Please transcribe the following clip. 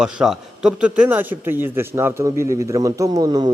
Ша. Тобто ти начебто їздиш на автомобілі відремонтованому.